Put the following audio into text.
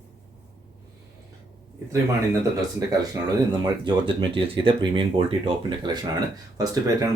ഇത്രയുമാണ് ഇന്നത്തെ ഡ്രസ്സിന്റെ കളക്ഷനുള്ളത്. നമ്മൾ ജോർജറ്റ് മെറ്റീരിയൽ ചെയ്ത പ്രീമിയം ക്വാളിറ്റി ടോപ്പിന്റെ കളക്ഷനാണ്. First pattern.